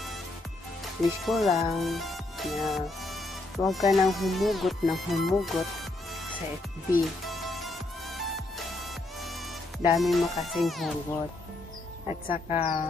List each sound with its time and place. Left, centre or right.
1.2 s speech: centre
6.9 s music: centre
9.9 s speech: centre
12.1 s speech: left